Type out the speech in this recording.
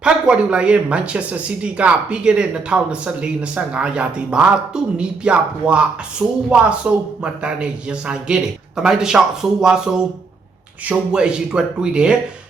ဖက်ကွာဒီယိုလာရဲ့ Manchester City ကပြီးခဲ့တဲ့2024-25ရာသီမှာသူ့နည်းပြဘဝအဆိုးဝါးဆုံးမှတ်တမ်းနဲ့ရင်ဆိုင်ခဲ့တယ်။သမိုင်းတစ်လျှောက်အဆိုးဝါးဆုံးရှုံးပွဲအရေအတွက်တွေ့တယ်။